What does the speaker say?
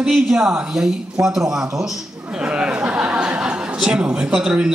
Sevilla y hay cuatro gatos. ¿Sí o no? Hay cuatro.